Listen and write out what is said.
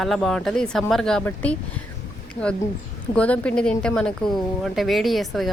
చాలా బాగుంటుంది. సమ్మర్ కాబట్టి గోధుమ పిండి తింటే మనకు అంటే వేడి చేస్తుంది.